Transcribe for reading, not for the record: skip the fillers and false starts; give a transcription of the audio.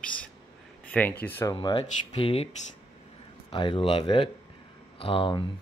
Thank you so much, peeps. I love it.